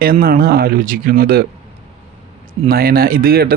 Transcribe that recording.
എന്നാണ് ആലോചിക്കുന്നത്. നയന ഇത് കേട്ട.